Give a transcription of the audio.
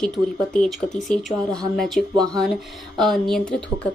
की दूरी पर तेज गति से जा रहा मैजिक वाहन अनियंत्रित होकर।